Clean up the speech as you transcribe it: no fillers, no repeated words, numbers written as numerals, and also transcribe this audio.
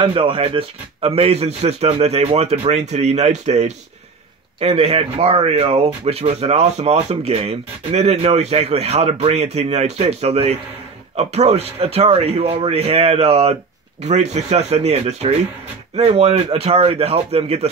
Nintendo had this amazing system that they wanted to bring to the United States, and they had Mario, which was an awesome, awesome game, and they didn't know exactly how to bring it to the United States, so they approached Atari, who already had great success in the industry, and they wanted Atari to help them get the